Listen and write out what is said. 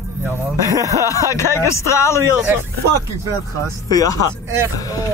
Ja man. Kijk eens stralen hier. Echt fucking vet, gast. Ja. Het is echt, oh.